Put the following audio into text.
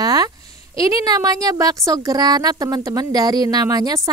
Ini namanya bakso granat teman-teman, dari namanya.